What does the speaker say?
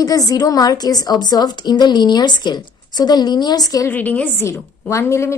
The zero mark is observed in the linear scale. So the linear scale reading is 0. 1 mm.